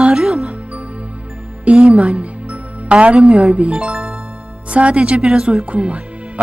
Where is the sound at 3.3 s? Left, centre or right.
Right.